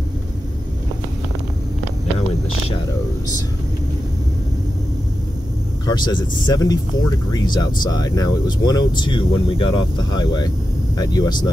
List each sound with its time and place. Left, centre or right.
5.9 s speech: centre